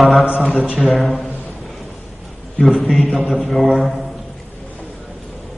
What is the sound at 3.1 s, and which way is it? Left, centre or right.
Mantra, centre.